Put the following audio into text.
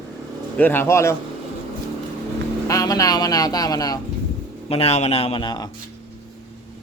เดินหาพ่อเร็ว อ่ะมะนาวมะนาวต้ามะนาว มะนาวมะนาวมะนาวอ่ะ